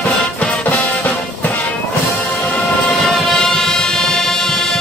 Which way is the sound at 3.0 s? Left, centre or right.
Centre.